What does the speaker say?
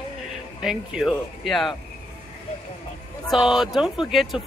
Thank you. Yeah. So don't forget to